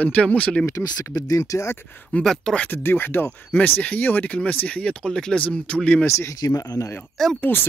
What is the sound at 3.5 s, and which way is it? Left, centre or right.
Speech, left.